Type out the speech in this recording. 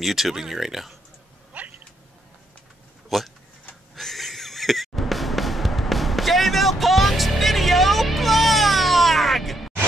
YouTubing you right now. What? What? Dave Punks Video Blog!